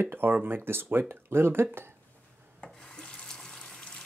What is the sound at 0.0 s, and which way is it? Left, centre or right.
Speech, right.